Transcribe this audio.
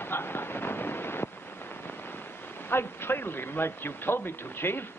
I trailed him like you told me to, Chief.